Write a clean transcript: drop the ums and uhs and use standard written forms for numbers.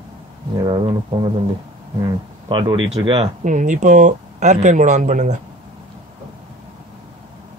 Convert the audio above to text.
ஏதாவது ஒன்று போங்க தம்பி. பாட்டு ஓடிட்டு இருக்கா? இப்போ airplane mode on பண்ணுங்க.